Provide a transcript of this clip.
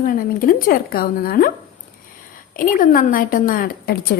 വേണമെങ്കിലും ചേർക്കാവുന്നതാണ്. ഇനി ഇത് നന്നായിട്ടൊന്ന് അടിച്ചെടുക്കാം.